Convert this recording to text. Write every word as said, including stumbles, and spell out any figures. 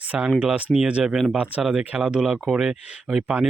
Sunglass নিয়ে যাবেন, বাচ্চারা যে খেলাধুলা করে ওই পানি।